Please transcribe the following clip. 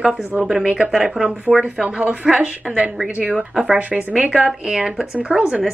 Off this little bit of makeup that I put on before to film HelloFresh and then redo a fresh face of makeup and put some curls in this.